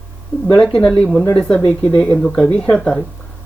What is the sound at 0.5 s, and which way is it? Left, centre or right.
Speech, centre.